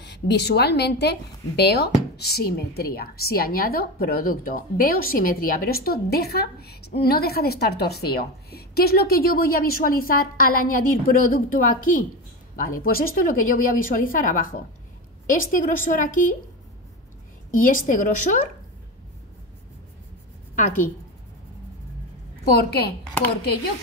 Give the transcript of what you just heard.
Visualmente veo simetría. Si añado producto, veo simetría, pero esto no deja de estar torcido. ¿Qué es lo que yo voy a visualizar al añadir producto aquí? Vale, pues esto es lo que yo voy a visualizar abajo. Este grosor aquí y este grosor aquí. ¿Por qué? Porque yo